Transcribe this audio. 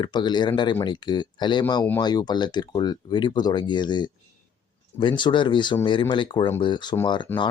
பிற்பகல் 2:30 மணிக்கு ஹலேமா உமாயூ பள்ளத்திற்குள் வெடிப்பு தொடங்கியது. வெண்சுடர் வீசும் எரிமலைக் குழம்பு சுமார்.